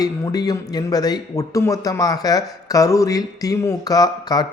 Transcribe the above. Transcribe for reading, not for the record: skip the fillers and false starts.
முடியும் என்பதை ஒட்டுமொத்தமாக கரூரில் திமுக காட்டி.